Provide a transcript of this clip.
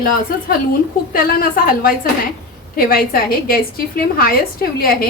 असंच हलवून, खूप त्याला ना असं हलवायचं नाही, ठेवायचं आहे. गॅसची फ्लेम हायच ठेवली आहे.